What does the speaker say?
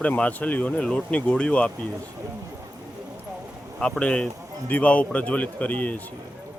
આપણે માછલીઓને લોટની ગોળીઓ આપીએ છીએ, આપણે દીવાઓ પ્રજ્વલિત કરીએ છીએ.